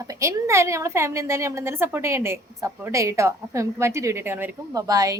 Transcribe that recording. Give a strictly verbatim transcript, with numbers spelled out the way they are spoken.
അപ്പൊ എന്തായാലും നമ്മുടെ ഫാമിലി എന്തായാലും നമ്മൾ എന്തായാലും സപ്പോർട്ട് ചെയ്യണ്ടേ? സപ്പോർട്ട് ചെയ്യട്ടോ. അപ്പൊ നമുക്ക് മറ്റൊരു വീഡിയോ കാണുമായിരിക്കും. ബൈ.